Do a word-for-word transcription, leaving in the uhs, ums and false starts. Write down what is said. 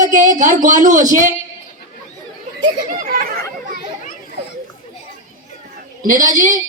કે એ ઘર કોનું હશે? નેતાજી.